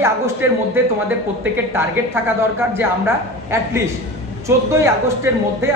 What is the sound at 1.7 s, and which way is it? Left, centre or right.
A man's voice, centre.